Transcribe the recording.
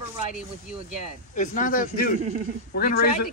Riding with you again. It's not that, dude. We're gonna raise it.